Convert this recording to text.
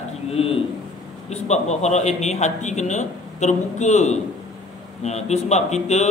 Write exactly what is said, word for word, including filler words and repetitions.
Kira. Itu sebab buat faraid ni hati kena terbuka. Ha, tu sebab kita.